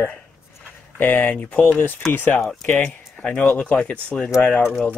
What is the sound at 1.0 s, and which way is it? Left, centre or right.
Speech, left.